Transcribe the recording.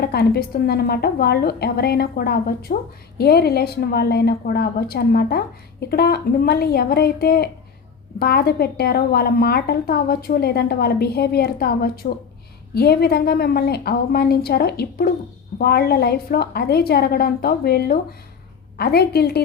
కనిపిస్తుందన్నమాట. వాళ్ళు ఎవరైనా కూడా అవ్వచ్చు, ఏ రిలేషన్ వాళ్ళైనా కూడా అవ్వచ్చు అనమాట. ఇక్కడ మిమ్మల్ని ఎవరైతే బాధ పెట్టారో వాళ్ళ మాటలతో అవ్వచ్చు, లేదంటే వాళ్ళ బిహేవియర్తో అవ్వచ్చు, ఏ విధంగా మిమ్మల్ని అవమానించారో ఇప్పుడు వాళ్ళ లైఫ్లో అదే జరగడంతో వీళ్ళు అదే గిల్టీ.